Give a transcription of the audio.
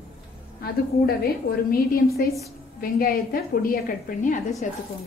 அது கூடவே ஒரு மீடியம் சைஸ் வெங்காயத்தை பொடியாக கட் பண்ணி அதை சேர்த்துக்கோங்க.